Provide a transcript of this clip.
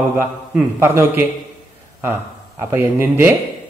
പറഞ്ഞു നോക്കിയേ. അപ്പൊ എന്നിന്റെ